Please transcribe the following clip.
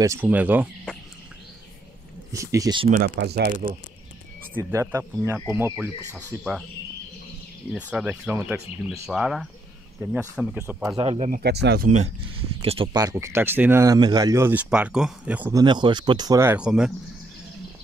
Έτσι που είμαι εδώ. Είχε σήμερα παζάρι εδώ στην Τέτα, που μια κομμόπολη που σας είπα είναι 40 χιλιόμετρα έξω από την Τιμισοάρα. Και μιας ήρθαμε και στο παζάρι, λέμε κάτσε να δούμε και στο πάρκο. Κοιτάξτε, είναι ένα μεγαλειώδης πάρκο. Δεν έχω έρθει, πρώτη φορά έρχομαι.